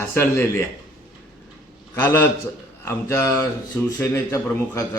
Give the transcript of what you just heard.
ढासळलेली आहे. कालच आमच्या शिवसेनेच्या प्रमुखाचा.